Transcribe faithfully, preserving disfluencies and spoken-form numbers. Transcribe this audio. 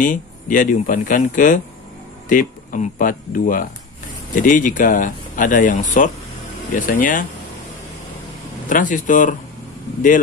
Dia diumpankan ke tip empat puluh dua. Jadi jika ada yang short, biasanya transistor D.